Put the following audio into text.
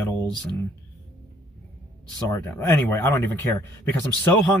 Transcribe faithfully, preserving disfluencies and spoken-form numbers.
And sorry. Anyway, I don't even care because I'm so hungry.